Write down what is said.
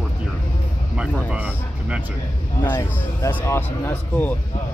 Fourth year, my fourth convention. Nice. That's awesome. That's cool.